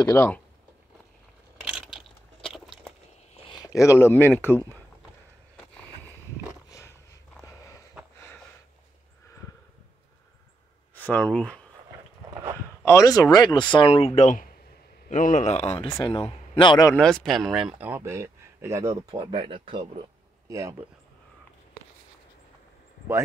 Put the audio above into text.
It on. They got a little mini coupe. Sunroof. Oh, this is a regular sunroof though. No, no, no, this ain't no. No, no, no, it's panoramic. Oh, my bad. They got the other part back that covered up. Yeah, but.